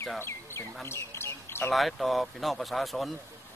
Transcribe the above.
จะเป๋นอันตรายต่อปี้น้องประชาชน